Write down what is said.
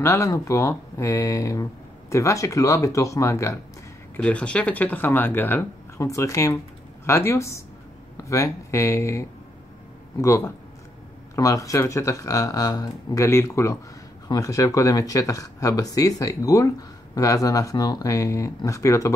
לנו פה תיבה שכלואה בתוך מעגל. כדי לחשב את שטח המעגל, אנחנו צריכים רדיוס וגובה. כלומר, לחשב את שטח הגליל כולו. אנחנו נחשב קודם את שטח הבסיס, העיגול, ואז אנחנו נכפיל אותו.